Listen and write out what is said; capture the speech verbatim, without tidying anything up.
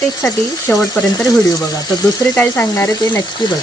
साठी शेवटपर्यंत व्हिडिओ बघा. तर दुसरे काय सांगणार आहे ते नक्की बघा.